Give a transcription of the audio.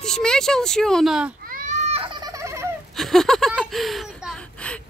Yetişmeye çalışıyor ona.